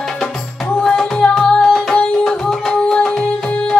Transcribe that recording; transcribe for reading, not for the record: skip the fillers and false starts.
ويلي عليهم ويلي.